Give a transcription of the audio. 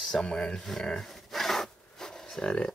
Somewhere in here. Is that it?